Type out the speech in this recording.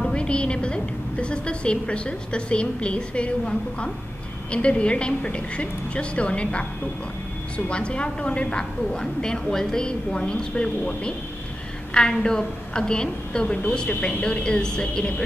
Do we re-enable it? This is the same process, the same place where you want to come. In the real-time protection, just turn it back to on. So once you have turned it back to on, then all the warnings will go away. And again, the Windows Defender is enabled.